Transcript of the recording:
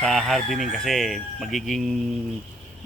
Sa hardening kasi magiging